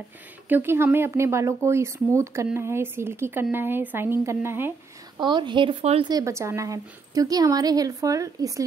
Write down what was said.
क्योंकि हमें अपने बालों को स्मूथ करना है, सिल्की करना है, शाइनिंग करना है और हेयर फॉल से बचाना है। क्योंकि हमारे हेयर फॉल इसलिए।